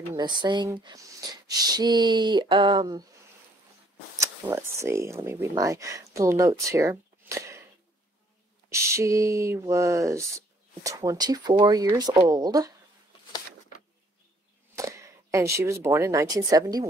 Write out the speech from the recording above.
Missing. She, let's see, let me read my little notes here. She was 24 years old, and she was born in 1971.